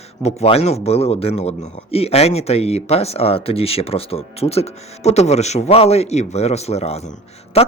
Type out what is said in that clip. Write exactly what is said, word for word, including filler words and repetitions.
Буквально вбили один одного. І Енні та її пес, а тоді ще просто цуцик, потоваришували і виросли разом. Так.